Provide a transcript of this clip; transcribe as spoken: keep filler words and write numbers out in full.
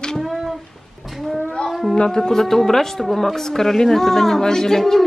Надо куда-то убрать, чтобы Макс с Каролиной туда не лазили.